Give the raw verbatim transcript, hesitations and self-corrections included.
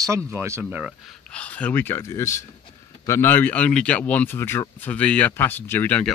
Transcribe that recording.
Sun visor mirror. Oh, there we go, viewers. But no, we only get one for the for the uh, passenger. We don't get